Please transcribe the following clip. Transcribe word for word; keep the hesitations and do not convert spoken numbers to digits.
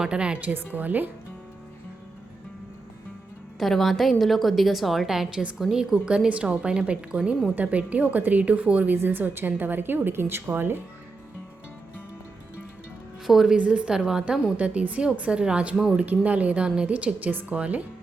Water add చేసుకోవాలి. తర్వాత ఇందులో కొద్దిగా సాల్ట్ యాడ్ చేసుకొని ఈ కుక్కర్ని స్టవ్ పైన పెట్టుకొని మూత పెట్టి ఒక three to four whistles వచ్చేంత వరకు ఉడికించుకోవాలి. ఫోర్ విజిల్స్ తర్వాత మూత తీసి ఒకసారి రాజ్మా ఉడికిందా లేదా అనేది చెక్ చేసుకోవాలి.